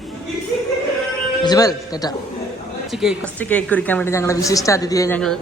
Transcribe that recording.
Ajmal Tata. First cake ഒരുക്കാൻ വേണ്ടി ഞങ്ങളെ വിശിഷ്ട അതിഥിയെ ഞങ്ങൾ.